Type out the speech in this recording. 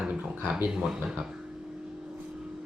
เป็นของ cabin หมดนะครับ